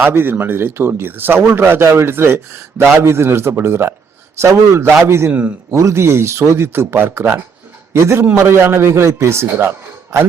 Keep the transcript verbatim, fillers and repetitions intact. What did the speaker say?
தாவீதின் மனதிலே தோன்றியது. சவுல் ராஜாவிடத்திலே தாவீது நிறுத்தப்படுகிறார். சவுல் தாவீதின் உறுதியை சோதித்து பார்க்கிறான். எதிர்மறையானவைகளை பேசுகிறான். அந்த